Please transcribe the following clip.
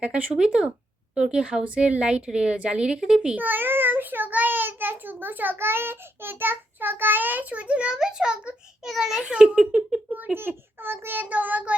একা শুবি তো? তোর কি হাউসের লাইট জ্বালিয়ে রেখে দিবি? আমি সকালে এটা শুনবো, সকালে এটা সকালে ছুটি হবে, এখানে আমাকে তোমাকে।